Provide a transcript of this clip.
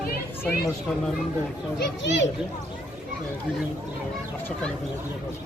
Sayın Başkanlarımın da ifade ettiği gibi bugün Akçakale Belediye Başkanı.